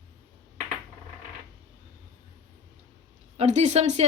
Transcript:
અડધી ચમચી.